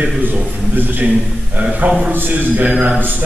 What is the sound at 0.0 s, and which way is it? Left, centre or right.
A man's voice, right.